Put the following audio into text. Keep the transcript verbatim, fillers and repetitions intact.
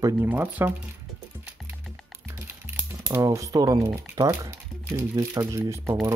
Подниматься. В сторону так. И здесь также есть поворот.